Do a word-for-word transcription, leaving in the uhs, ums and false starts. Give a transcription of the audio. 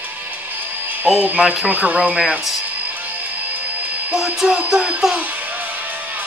Old My Chemical Romance. One, two, three, four.